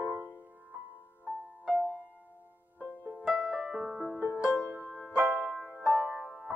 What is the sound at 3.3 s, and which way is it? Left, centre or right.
Music, centre.